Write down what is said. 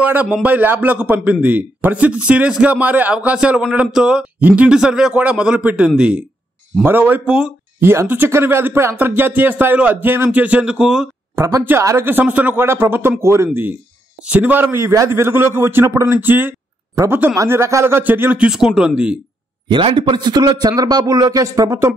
విజయవాడ, ముంబై ల్యాబ్లకు పంపింది. పరిస్థితి సీరియస్ గా మారే అవకాశాలు ఉండడంతో ఇంటింటి సర్వే కూడా మొదలుపెట్టింది. మరోవైపు ఈ అంతుచిక్కని వ్యాధిపై అంతర్జాతీయ స్థాయిలో అధ్యయనం చేసేందుకు ప్రపంచ ఆరోగ్య సంస్థను కూడా ప్రభుత్వం కోరింది. శనివారం ఈ వ్యాధి వెలుగులోకి వచ్చినప్పటి నుంచి ప్రభుత్వం అన్ని రకాలుగా చర్యలు తీసుకుంటోంది. ఇలాంటి పరిస్థితుల్లో చంద్రబాబు, లోకేష్ ప్రభుత్వం